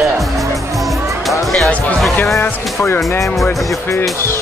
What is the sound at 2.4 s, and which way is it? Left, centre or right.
Speech, left.